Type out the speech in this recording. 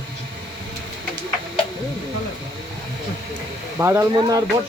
Viral মুন্নার বট।